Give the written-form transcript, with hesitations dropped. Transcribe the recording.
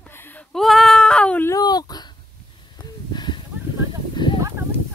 Wow, look.